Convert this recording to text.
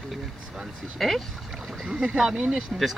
20. Echt? Ja, mindestens. Das